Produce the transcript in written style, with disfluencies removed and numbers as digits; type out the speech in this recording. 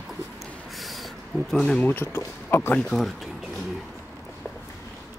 本当はね、もうちょっと明かりがあるといいんだよね。